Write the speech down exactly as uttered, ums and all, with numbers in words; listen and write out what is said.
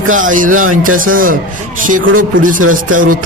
अहिरराव यांच्यासह शेकडो पोलीस रस्त्यावर.